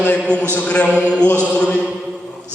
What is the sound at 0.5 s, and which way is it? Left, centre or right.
Speech, left.